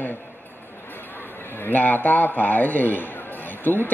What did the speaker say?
Là ta phải gì? Phải chú.